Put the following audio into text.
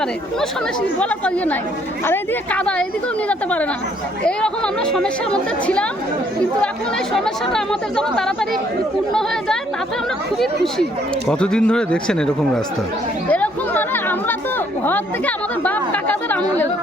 পারে, কোনো সমস্যা বলার ইয়ে নাই। আর এদিকে কাদা, এদিকেও নিয়ে যেতে পারে না। এইরকম আমরা সমস্যার মধ্যে ছিলাম, কিন্তু এখন এই সমস্যাটা আমাদের যেন তাড়াতাড়ি পূর্ণ হয়ে যায়, তাতে আমরা খুবই খুশি। কতদিন ধরে দেখছেন এরকম রাস্তা? এরকম মানে আমরা তো হওয়ার থেকে আমাদের বাপ কাকাদের আমলে।